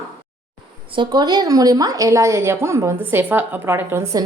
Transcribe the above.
So courier மூலிமா எல்லா ஏரியாவுக்கும் நம்ம வந்து சேஃபாக ப்ராடக்ட் வந்து சென்ட்.